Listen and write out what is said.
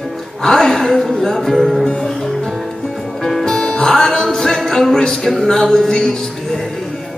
I have a lover. I don't think I'll risk another these days.